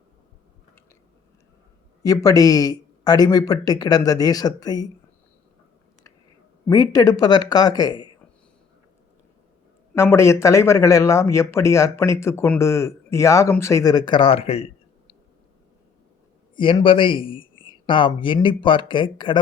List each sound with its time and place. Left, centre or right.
2.0 s speech: centre
6.7 s speech: centre
9.9 s speech: centre
16.6 s speech: centre